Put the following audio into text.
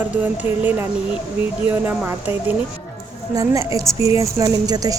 ಅಂತ ಹೇಳಿ ನಾನು ಈ ವಿಡಿಯೋನ ಮಾಡ್ತಾಯಿದ್ದೀನಿ. ನನ್ನ ಎಕ್ಸ್ಪೀರಿಯನ್ಸ್ನ ನಿಮ್ಮ ಜೊತೆ.